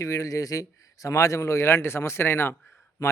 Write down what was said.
వీడియోలు చేసి సమాజంలో ఎలాంటి సమస్యనైనా మా.